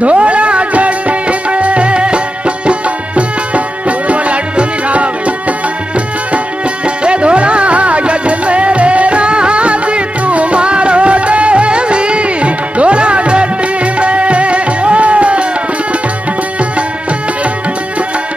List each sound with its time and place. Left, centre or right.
0.0 s music: right
7.0 s music: right